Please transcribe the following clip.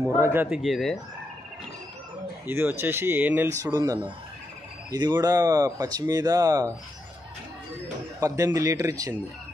ముర్రా జాతి గేదె. ఇది వచ్చేసి ఏ నెలలు సుడుందన్న. ఇది కూడా పచ్చి మీద 18 లీటర్ ఇచ్చింది.